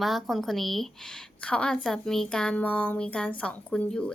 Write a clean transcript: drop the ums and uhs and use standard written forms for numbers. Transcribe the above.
ว่าคนคนนี้เขาอาจจะมีการมองมีการส่องคุณอยู่